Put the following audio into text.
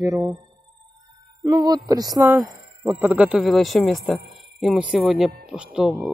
Беру. Ну вот, пришла, вот подготовила еще место ему сегодня, что.